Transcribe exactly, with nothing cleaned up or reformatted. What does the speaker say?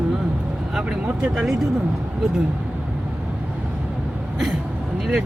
આપણે મોથે તો લીધું હતું બધું. નિલેશ.